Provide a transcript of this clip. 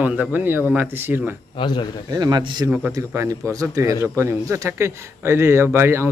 भन्दा पनि अब माथि शिरमा, हजुर हजुर, होइन, माथि शिरमा कतिको पानी पर्छ त्यो हेरेर पनि हुन्छ। ठ्याक्कै अहिले अब बाढी।